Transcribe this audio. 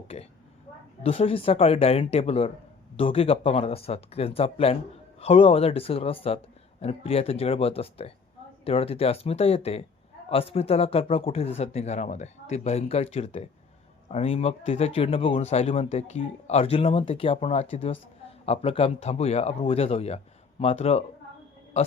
Okay. दुसऱ्या दिवशी सकाळी डायनिंग टेबलवर दोघे गप्पा मारत असतात. त्यांचा प्लॅन हळू आवाजात डिस्कस करत असतात आणि प्रिया त्यांच्याकडे बघत असते. तेवढा तिथे अस्मिता येते. अस्मिताला कल्पना कुठे दिसत नाही घरामध्ये. ती भयंकर चिडते आणि मग तिचं चिडणं बघून सायली म्हणते की अर्जुनला म्हणते की आपण आजचे दिवस आपलं काम थांबूया, आपण उद्या जाऊया. मात्र.